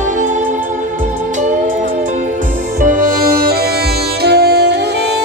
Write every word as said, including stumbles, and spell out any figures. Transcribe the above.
(no speech)